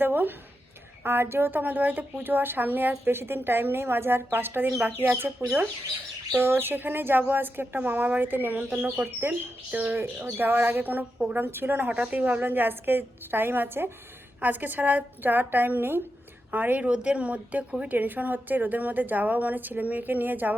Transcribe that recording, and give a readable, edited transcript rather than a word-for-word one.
দেবো। আর যেহেতু আমাদের বাড়িতে পুজো আর সামনে আর বেশি দিন টাইম নেই, মাঝে আর 5টা দিন বাকি আছে পুজোর, তো সেখানে যাব আজকে একটা মামার বাড়িতে নেমন্তন্ন করতে। তো যাওয়ার আগে কোনো প্রোগ্রাম ছিল না, হঠাৎই ভাবলাম যে আজকে টাইম আছে, আজকে ছাড়া যাওয়ার টাইম নেই। আর এই রোদের মধ্যে খুবই টেনশন হচ্ছে, রোদের মধ্যে যাওয়া মানে ছেলে মেয়েকে নিয়ে যাওয়া।